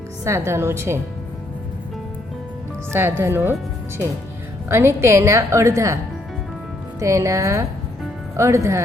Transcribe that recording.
સાધનો છે અને તેના અડધા.